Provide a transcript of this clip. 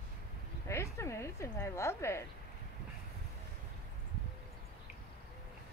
It's amazing. I love it.